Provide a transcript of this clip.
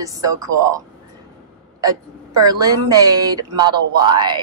Is so cool. A Berlin-made Model Y.